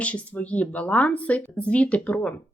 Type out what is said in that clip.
Свої баланси, звіти про